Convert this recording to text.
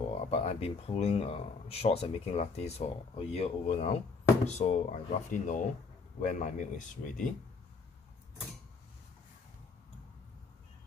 But I've been pulling shots and making lattes for a year over now, so I roughly know when my milk is ready.